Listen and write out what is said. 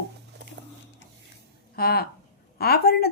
ಆ ಆವರಣದ.